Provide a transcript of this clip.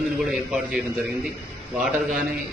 కూడా ఏర్పాటు చేయడం జరిగింది. వాటర్ కానీ.